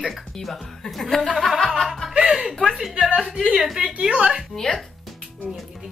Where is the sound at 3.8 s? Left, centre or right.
Right.